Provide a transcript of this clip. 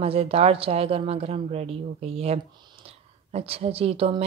मज़ेदार चाय गर्मा गर्म रेडी हो गई है। अच्छा जी, तो मैं।